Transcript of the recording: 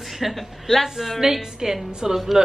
Leather. Snakeskin sort of look.